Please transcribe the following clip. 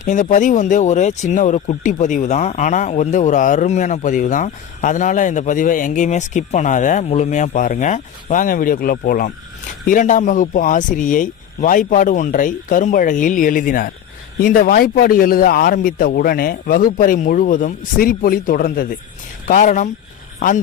இந்த பதிவு வந்து ஒரு சின்ன ஒரு குட்டி பதிவு தான். ஆனால் வந்து ஒரு அருமையான பதிவு தான். அதனால் இந்த பதிவை எங்கேயுமே ஸ்கிப் பண்ணாத முழுமையாக பாருங்கள். வாங்க வீடியோக்குள்ளே போகலாம். இரண்டாம் வகுப்பு ஆசிரியை வாய்ப்பாடு ஒன்றை கரும்பலகையில் எழுதினார். இந்த வாய்ப்பாடு எழுத ஆரம்பித்த உடனே வகுப்பறை முழுவதும் சிரிப்பொலி தொடர்ந்தது. காரணம், அந்த